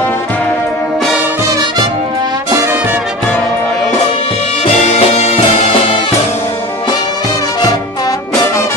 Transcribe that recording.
(no speech)